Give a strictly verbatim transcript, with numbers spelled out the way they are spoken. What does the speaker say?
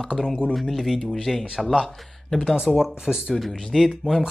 نقدروا نقولوا من الفيديو الجاي ان شاء الله نبدا نصور في الاستوديو الجديد. المهم.